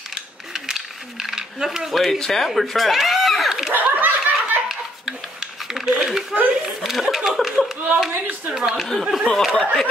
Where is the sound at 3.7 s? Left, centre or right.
Right.